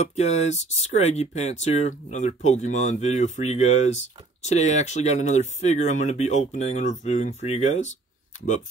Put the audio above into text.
Up guys, Scraggy Pants here, another Pokemon video for you guys. Today I actually got another figure I'm going to be opening and reviewing for you guys. But